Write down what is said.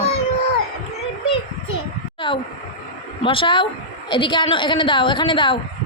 বসাও, বসাও, এদিকে আনো, এখানে দাও, এখানে দাও।